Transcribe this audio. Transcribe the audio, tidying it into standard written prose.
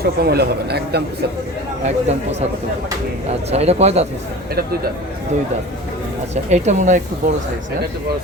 কম হলে হবে না, একদম 75। একদম 75। আচ্ছা, এটা কয় দাঁত হয়েছে? এটা দুই দাঁত। দুই দাঁত। আচ্ছা, এটা মনে হয় একটু বড় সাইজ। হ্যাঁ। এটা একটু বড়।